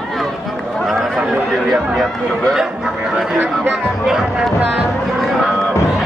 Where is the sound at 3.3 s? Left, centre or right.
Right.